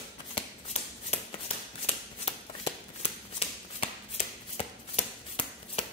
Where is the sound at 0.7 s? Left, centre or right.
Left.